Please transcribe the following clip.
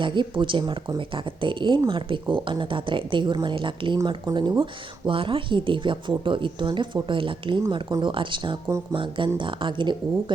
ಪೂಜೆ ಮಾಡ್ಕೊಬೇಕಾಗತ್ತೆ. ಏನು ಮಾಡಬೇಕು ಅನ್ನೋದಾದರೆ, ದೇವ್ರ ಮನೆಯೆಲ್ಲ ಕ್ಲೀನ್ ಮಾಡಿಕೊಂಡು ನೀವು ವಾರಾಹಿ ದೇವಿಯ ಫೋಟೋ ಇತ್ತು ಅಂದರೆ ಫೋಟೋ ಎಲ್ಲ ಕ್ಲೀನ್ ಮಾಡಿಕೊಂಡು ಅರಿಶಿನ, ಕುಂಕುಮ, ಗಂಧ ಹಾಗೆಯೇ ಹೂಗಳು.